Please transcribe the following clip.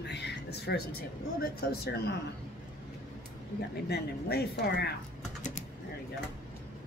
This frozen table a little bit closer to Mama. You got me bending way far out. There you go.